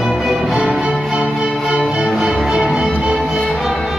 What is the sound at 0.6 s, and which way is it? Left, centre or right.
Music, right.